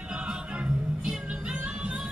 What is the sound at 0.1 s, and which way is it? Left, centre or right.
Music, right.